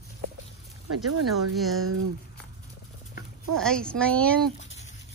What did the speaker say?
What you doing, Oreo? What, Ace Man?